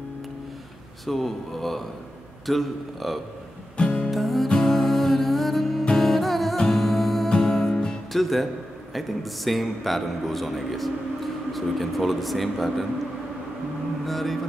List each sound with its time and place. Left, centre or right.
1.0 s a man's voice: centre
3.7 s music: left
4.1 s music: centre
7.4 s music: centre
8.1 s a man's voice: centre
14.0 s speech: centre